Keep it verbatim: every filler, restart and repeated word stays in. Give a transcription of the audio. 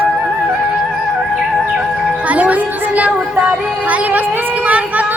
मुळीच नव्हता रे. खाली बसतोस की मार खातो.